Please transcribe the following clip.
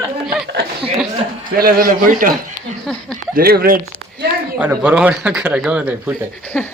પેલે પેલે ફૂટ્યો. જય ફ્રેન્ડ્સ, અને ભરવો ના કરે, ગમે તે ફૂટે.